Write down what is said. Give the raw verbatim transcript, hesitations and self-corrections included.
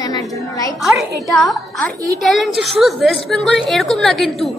আনার জন্য, রাইট? আর এটা আর এই ট্যালেন্ট যে শুধু ওয়েস্ট বেঙ্গল এরকম না কিন্তু।